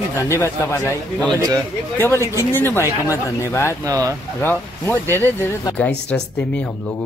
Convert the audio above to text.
धन्यवाद तपाईँलाई, तपाईँले किनिदिनु भएकोमा धन्यवाद। र म धेरै धेरै गाइस, रास्ते में हम लोगों।